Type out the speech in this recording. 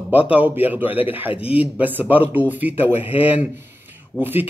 متظبطه وبياخدوا علاج الحديد، بس برضه في توهان وفي.